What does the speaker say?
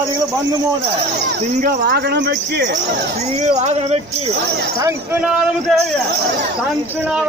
బంధుమోద సింగ వాహనమెక్కి శంకునాదము చేయ శంకునాదం.